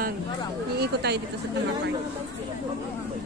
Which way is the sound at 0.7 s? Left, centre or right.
Right.